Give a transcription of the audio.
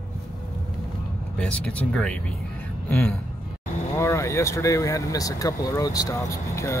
Biscuits and gravy. All right, yesterday we had to miss a couple of road stops because